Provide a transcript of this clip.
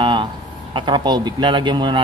Akrapovic. Lalagyan muna